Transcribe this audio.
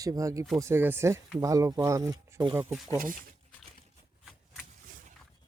বেশিরভাগই পচে গেছে, ভালো পান সংখ্যা খুব কম।